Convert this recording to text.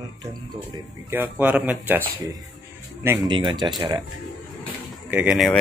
Dan Tulip. Iki aku arep ngecas iki. Neng ndi ngecas rek? Kayak kene.